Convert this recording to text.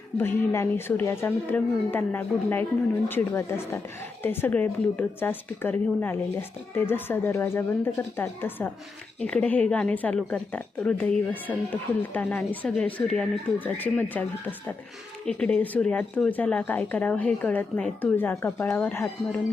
बहीण आणि सूर्याचा मित्र मिळून त्यांना गुड नाईट म्हणून चिडवत असतात. ते सगळे ब्लूटूथचा स्पीकर घेऊन आलेले असतात. ते जसं दरवाजा बंद करतात तसं इकडे हे गाणे चालू करतात, हृदयी वसंत फुलताना, आणि सगळे सूर्य आणि तुळजाची मज्जा घेत असतात. इकडे सूर्या तुळजाला काय करावं हे कळत नाही. तुळजा कपाळावर हात मारून.